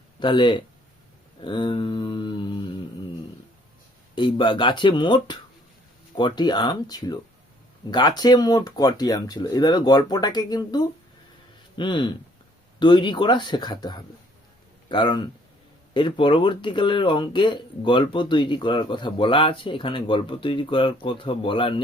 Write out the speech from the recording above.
তাহলে এই গাছে মোট কটি আম ছিল, গাছে মোট কটি আম ছিল, এইভাবে গল্পটাকে কিন্তু তৈরি করা শেখাতে হবে। কারণ এর পরবর্তীকালের অঙ্কে গল্প তৈরি করার কথা বলা আছে, এখানে গল্প তৈরি করার কথা বলা নেই।